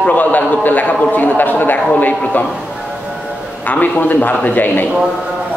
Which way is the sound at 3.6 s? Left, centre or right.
Left.